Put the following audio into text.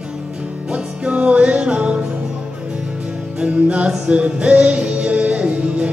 What's going on? And I said, hey, yeah, yeah.